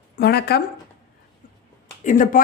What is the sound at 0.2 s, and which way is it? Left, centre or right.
Speech, left.